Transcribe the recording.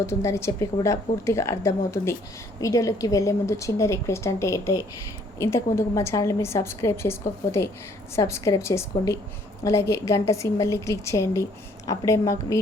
అవుతుందని చెప్పి కూడా పూర్తిగా అర్థమవుతుంది. వీడియోలోకి వెళ్ళే ముందు చిన్న రిక్వెస్ట్ అంటే ఇంతకుముందు మా ఛానల్ మీరు సబ్స్క్రైబ్ చేసుకోకపోతే సబ్స్క్రైబ్ చేసుకోండి. అలాగే గంట సింబల్ని క్లిక్ చేయండి. అప్పుడే మాకు.